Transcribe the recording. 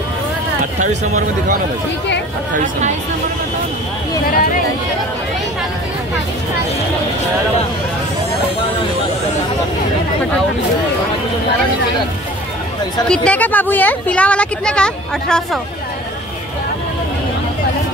28 number में दिखाओ ना भाई। ठीक है। 28 नंबर। कितने का बाबू ये पीला वाला कितने का? 1800।